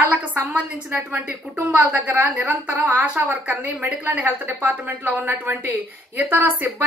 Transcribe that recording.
వాళ్లకు సంబంధించినటువంటి కుటుంబాల దగ్గర నిరంతరం ASHA వర్కర్ని, medical and health department లో ఉన్నటువంటి ఇతర సిబ్బంది.